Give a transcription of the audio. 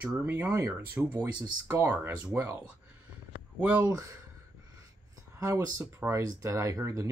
Jeremy Irons, who voices Scar as well. Well, I was surprised that I heard the